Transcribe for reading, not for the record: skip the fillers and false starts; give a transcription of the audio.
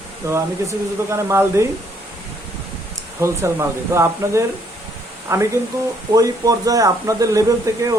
তো আমি কিছু কিছু দোকানে মাল দিই, হোলসেল মাল দিই। তো আপনাদের আমি কিন্তু ওই পর্যায়ে আপনাদের লেভেল থেকে।